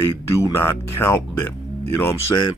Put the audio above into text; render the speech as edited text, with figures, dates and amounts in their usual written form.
They do not count them. You know what I'm saying?